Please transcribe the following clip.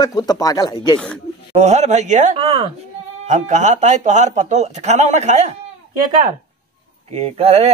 खुद तो पागल है गई। तोहर भैया। हाँ। हम कहा था तोहार पतो, अच्छा, खाना वाना खाया? केकर? केकर? अरे।